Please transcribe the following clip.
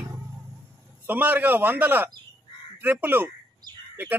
సుమారుగా వందల ట్రిప్పులు ఇక్కడ.